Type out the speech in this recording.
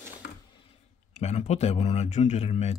Beh, non potevo non aggiungere il mezzo.